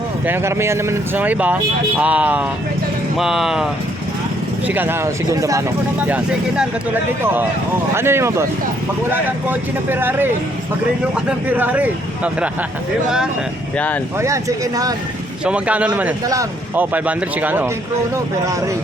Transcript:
Kaya karamihan naman sa mga iba, segunda mano. Ko naman Yan. Second hand, katulad nito. Oh. Ano yung mga boss? Pag wala kang kotse na Ferrari, mag-renew ka ng Ferrari. Di ba? Yan. O yan, second hand. So magkano naman yan? 500 na lang. Oh, 500 si kano. Working chrono, Ferrari.